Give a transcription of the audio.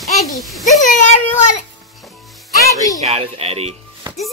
Eddie. This is everyone. Eddie. Every cat is Eddie. This